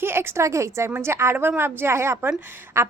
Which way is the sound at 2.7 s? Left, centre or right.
Right.